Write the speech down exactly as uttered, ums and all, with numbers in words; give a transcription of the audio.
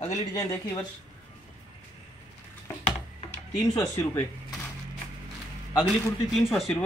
अगली डिजाइन देखिए बस तीन सौ अस्सी रुपये। अगली कुर्ती तीन सौ अस्सी रुपये।